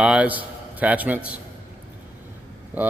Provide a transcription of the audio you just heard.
Eyes, attachments.